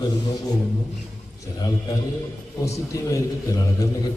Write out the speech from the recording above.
വരുന്നു, പോകുന്നു. ചില ആൾക്കാർ പോസിറ്റീവായിരിക്കും, ചില ആൾക്കാർ നെഗറ്റീവ്.